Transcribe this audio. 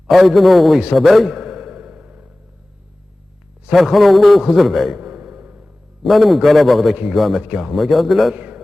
Aydın oğlu İsa bəy, Sərxan oğlu Xızır bəy mənim Qarabağdakı iqamətgahıma gəldilər.